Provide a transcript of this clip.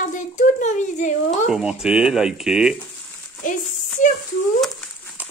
Regardez toutes nos vidéos. Commentez, likez. Et surtout,